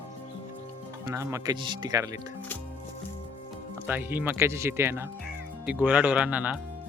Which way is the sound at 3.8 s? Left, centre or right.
Right.